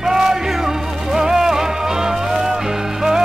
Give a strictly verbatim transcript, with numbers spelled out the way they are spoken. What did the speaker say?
For you. Oh, oh.